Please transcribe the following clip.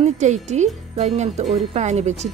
എന്നിട്ടായിട്ട് ഇങ്ങനത്തെ ഒരു പാന് വെച്ചിട്ട്.